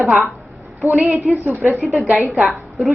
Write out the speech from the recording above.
सभा पुणे येथील सुप्रसिद्ध गायिका.